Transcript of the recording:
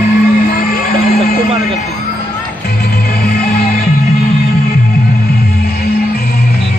Nagtuman na.